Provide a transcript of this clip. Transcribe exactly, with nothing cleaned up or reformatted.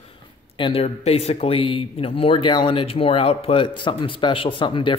And they're basically, you know, more gallonage, more output, something special, something different.